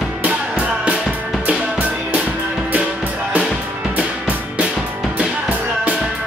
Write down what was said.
I lie about being not your type. I lie.